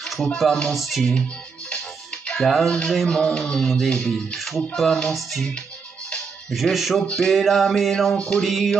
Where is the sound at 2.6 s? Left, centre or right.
Centre.